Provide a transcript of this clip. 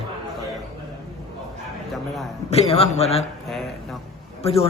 ต่อย จำไม่ได้ เป็นไงบ้างวันนั้น แพ้น็อก ไปโดน